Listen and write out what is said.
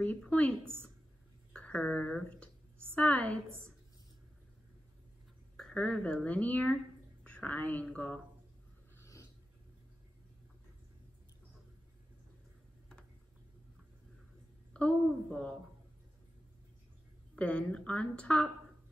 3 points, curved sides, curvilinear triangle. Oval, thin on top.